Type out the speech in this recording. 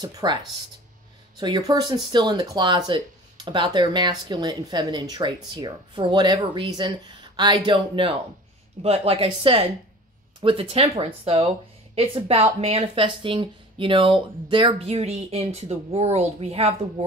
Suppressed. So your person's still in the closet about their masculine and feminine traits here. For whatever reason, I don't know. But like I said, with the Temperance, though, it's about manifesting, you know, their beauty into the world. We have the